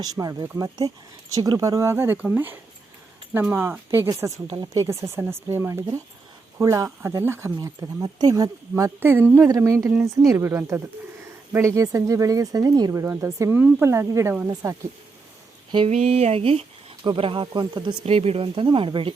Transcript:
ಮಾಡಬೇಕು. ಮತ್ತು ಚಿಗುರು ಬರುವಾಗ ಅದಕ್ಕೊಮ್ಮೆ ನಮ್ಮ ಪೇಗಸಸ್ ಉಂಟಲ್ಲ, ಪೇಗಸಸ್ಸನ್ನು ಸ್ಪ್ರೇ ಮಾಡಿದರೆ ಹುಳ ಅದೆಲ್ಲ ಕಮ್ಮಿ ಆಗ್ತದೆ. ಮತ್ತೆ ಮತ್ತೆ ಇನ್ನೂ ಇದರ ಮೇಂಟೆನೆನ್ಸ್ ನೀರು ಬಿಡುವಂಥದ್ದು, ಬೆಳಿಗ್ಗೆ ಸಂಜೆ ಬೆಳಿಗ್ಗೆ ಸಂಜೆ ನೀರು ಬಿಡುವಂಥದ್ದು. ಸಿಂಪಲ್ಲಾಗಿ ಗಿಡವನ್ನು ಸಾಕಿ, ಹೆವಿಯಾಗಿ ಗೊಬ್ಬರ ಹಾಕುವಂಥದ್ದು, ಸ್ಪ್ರೇ ಬಿಡುವಂಥದ್ದು ಮಾಡಬೇಡಿ.